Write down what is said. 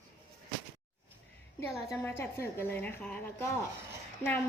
เดี๋ยวเราจะมาจัดเสิร์ฟกันเลยนะคะ แล้วก็นำ